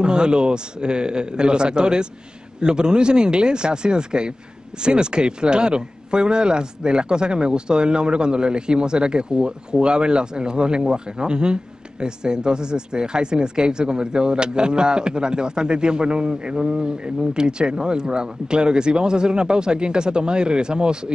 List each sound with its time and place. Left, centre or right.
0.0 s speech: right